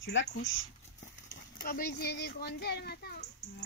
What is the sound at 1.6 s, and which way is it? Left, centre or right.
A child's voice, left.